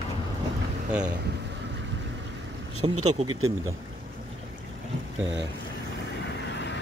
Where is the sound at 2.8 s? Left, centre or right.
Right.